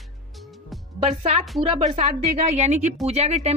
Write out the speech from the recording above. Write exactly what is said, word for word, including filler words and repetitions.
बरसात पूरा बरसात देगा, यानी कि पूजा के टाइम।